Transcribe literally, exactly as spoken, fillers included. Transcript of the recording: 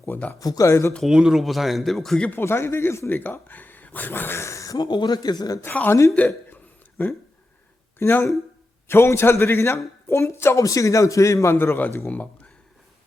나 국가에서 돈으로 보상했는데 뭐 그게 보상이 되겠습니까? 막 억울했겠어요. 다 아닌데. 예? 그냥 경찰들이 그냥 꼼짝없이 그냥 죄인 만들어가지고 막.